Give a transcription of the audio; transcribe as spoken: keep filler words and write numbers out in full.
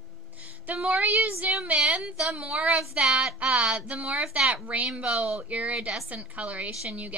The more you zoom in, the more of that, uh, the more of that rainbow iridescent coloration you get.